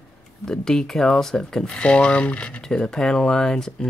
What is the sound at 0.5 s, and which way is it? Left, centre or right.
Speech, centre.